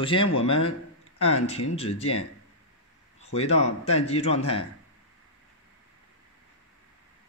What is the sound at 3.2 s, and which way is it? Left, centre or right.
A man's voice, centre.